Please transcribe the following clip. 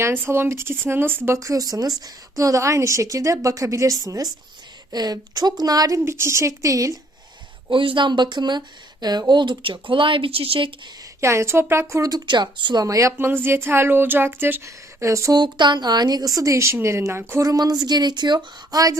Yani salon bitkisine nasıl bakıyorsanız buna da aynı şekilde bakabilirsiniz. Çok narin bir çiçek değil. O yüzden bakımı oldukça kolay bir çiçek. Yani toprak kurudukça sulama yapmanız yeterli olacaktır. Soğuktan, ani ısı değişimlerinden korumanız gerekiyor.